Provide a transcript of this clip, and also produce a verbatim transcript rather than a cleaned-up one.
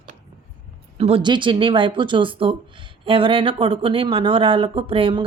బుజ్జి చిన్ని వైపు చూస్తూ. ఎవరైనా కొడుకుని మనవరాళ్లకు ప్రేమగా.